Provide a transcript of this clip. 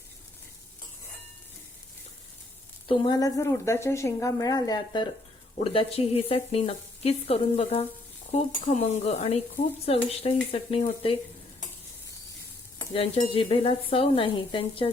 तुम्हाला जर उडदाच्या शेंगा मिळाल्या तर उडदाची ही चटणी नक्कीच करून बघा. खूप खमंग आणि खूप चविष्ट ही चटणी होते. ज्यांच्या जिभेला चव नाही त्यांच्या